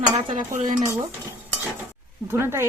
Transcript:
নাড়াচাড়া করে নেব। ধনেটা।